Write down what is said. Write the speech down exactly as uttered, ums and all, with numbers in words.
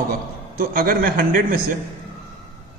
होगा। तो अगर मैं हंड्रेड में से।